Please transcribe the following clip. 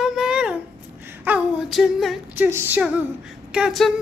I want you not to show. Got to.